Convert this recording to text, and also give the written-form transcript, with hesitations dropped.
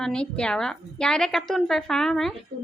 อนนี้แจ๋วแล้ว ยายได้กระตุ้นไฟฟ้าไหม